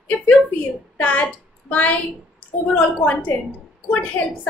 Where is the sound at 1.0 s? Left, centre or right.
Left.